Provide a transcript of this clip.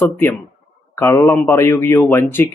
സത്യം. കള്ളം പറയുകയോ വഞ്ചിക്കുകയോ.